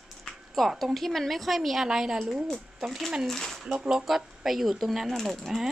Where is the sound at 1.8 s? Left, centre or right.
Centre.